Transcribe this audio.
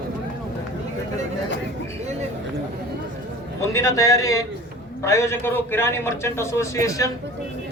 ಮುಂದಿನ ತಯಾರಿ ಪ್ರಾಯೋಜಕರು ಕಿರಾಣಿ ಮರ್ಚೆಂಟ್ ಅಸೋಸಿಯೇಷನ್.